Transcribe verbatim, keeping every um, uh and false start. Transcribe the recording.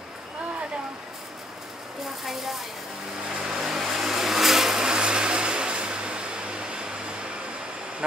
ああ、でも今入らない。